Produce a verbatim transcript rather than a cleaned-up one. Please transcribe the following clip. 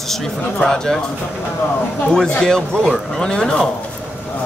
The street from the project. Who is Gale Brewer? I don't even know.